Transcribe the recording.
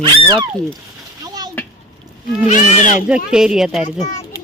Office બનાવે જો ખેરી અત્યારે જો.